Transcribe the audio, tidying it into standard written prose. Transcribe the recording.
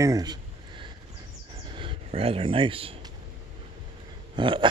Is rather nice.